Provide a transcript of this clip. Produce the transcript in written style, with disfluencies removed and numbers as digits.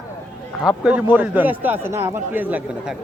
Half KG মরিচ দেন। পেঁয়াজ তো আছে না, আমার পেঁয়াজ লাগবে না, থাক।